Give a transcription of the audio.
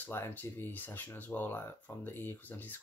Like MTV session as well, like from the E equals MC.